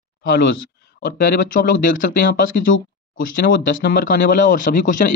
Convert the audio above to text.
follows. और प्यारे बच्चों, आप लोग देख सकते हैं यहाँ पास कि जो क्वेश्चन है वो 10 नंबर का आने वाला है और सभी क्वेश्चन।